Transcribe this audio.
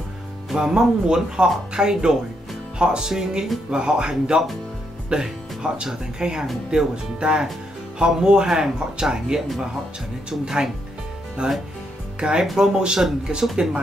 và mong muốn họ thay đổi, họ suy nghĩ và họ hành động để họ trở thành khách hàng mục tiêu của chúng ta. Họ mua hàng, họ trải nghiệm và họ trở nên trung thành. Đấy, cái promotion, cái xúc tiến bán.